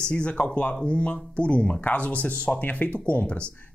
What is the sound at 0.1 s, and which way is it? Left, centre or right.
Speech, left.